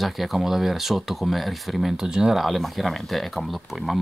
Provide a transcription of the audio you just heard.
Che è comodo avere sotto come riferimento generale, ma chiaramente è comodo poi man